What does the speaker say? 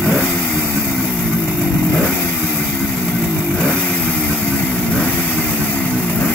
(no speech)